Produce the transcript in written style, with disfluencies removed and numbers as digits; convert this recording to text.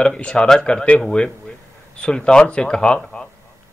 तरफ इशारा करते हुए सुल्तान से कहा।